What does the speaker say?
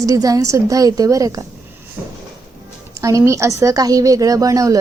डिझाईनसुद्धा येते बरं का. आणि मी असं काही वेगळं बनवलं.